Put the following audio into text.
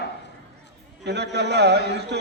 ಇದಕ್ಕೆಲ್ಲ.